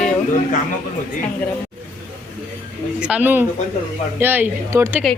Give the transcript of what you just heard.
दोन कामं पण होती. संग्राम सानू याय तोडते काय.